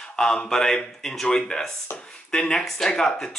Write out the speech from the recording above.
But I've enjoyed this. Then next I got the